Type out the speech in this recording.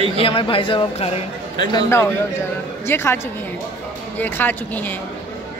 ये हमारे भाई साहब अब खा रहे हैं, ठंडा हो गया बेचारा। ये खा चुकी हैं, ये खा चुकी हैं।